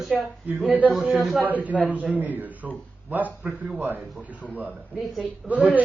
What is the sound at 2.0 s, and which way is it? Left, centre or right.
Speech, right.